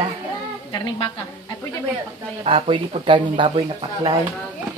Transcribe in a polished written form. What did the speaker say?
Karning baka. Ay, pwede mo paklay. Ah, pwede po karning baboy na paklay.